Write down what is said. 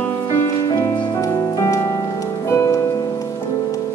(no speech)